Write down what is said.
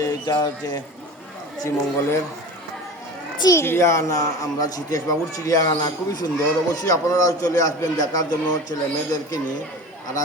এটা হচ্ছে শ্রীমঙ্গলের চিড়িয়াখানা। আমরা সীতেশবাবুর চিড়িয়াখানা খুবই সুন্দর। অবশ্যই আপনারাও চলে আসবেন দেখার জন্য ছেলে মেয়েদেরকে নিয়ে। আর।